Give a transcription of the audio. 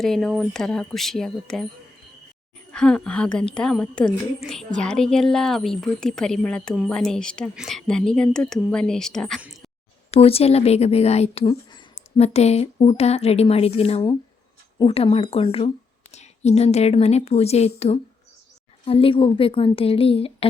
ಏನೋ ಒಂಥರ ಖುಷಿಯಾಗುತ್ತೆ. ಹಾಂ, ಹಾಗಂತ ಮತ್ತೊಂದು, ಯಾರಿಗೆಲ್ಲ ವಿಭೂತಿ ಪರಿಮಳ ತುಂಬಾ ಇಷ್ಟ? ನನಗಂತೂ ತುಂಬಾ ಇಷ್ಟ. ಪೂಜೆ ಎಲ್ಲ ಬೇಗ ಬೇಗ ಆಯಿತು. ಮತ್ತು ಊಟ ರೆಡಿ ಮಾಡಿದ್ವಿ ನಾವು, ಊಟ ಮಾಡಿಕೊಂಡ್ರು. ಇನ್ನೊಂದೆರಡು ಮನೆ ಪೂಜೆ ಇತ್ತು, ಅಲ್ಲಿಗೆ ಹೋಗಬೇಕು ಅಂತೇಳಿ.